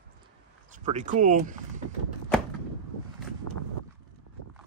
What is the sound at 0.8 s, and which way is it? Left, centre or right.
Speech, right.